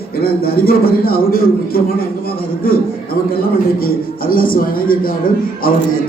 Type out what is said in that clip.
ஏன்னா இந்த அறிஞர் பணியில் அவருடைய ஒரு முக்கியமான அங்கமாக இருந்து நமக்கெல்லாம் இன்றைக்கு அருளாசி வழங்கியிருக்கிறார்கள். அவருடைய.